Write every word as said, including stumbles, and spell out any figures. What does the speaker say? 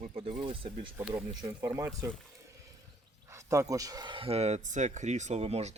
Ви подивилися більш подробнішу інформацію. Також е, це крісло ви можете.